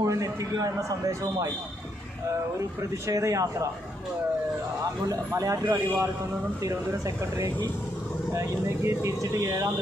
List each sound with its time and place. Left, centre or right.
0.0 s a man's voice: right
3.1 s a man's voice: right
5.0 s a man's voice: right